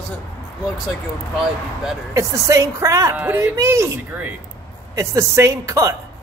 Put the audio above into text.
Looks like it would probably be better. It's the same crap. What do you mean? I disagree. It's the same cut.